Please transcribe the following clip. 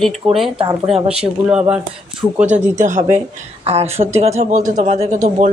করে তারপরে আবার সেগুলো আবার শুকোতে দিতে হবে। আর সত্যি কথা বলতে তোমাদেরকে তো।